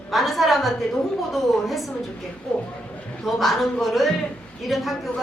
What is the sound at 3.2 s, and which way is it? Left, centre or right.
A woman's voice, centre.